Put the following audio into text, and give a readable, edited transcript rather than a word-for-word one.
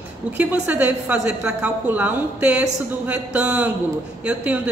O que você deve fazer para calcular um terço do retângulo? Eu tenho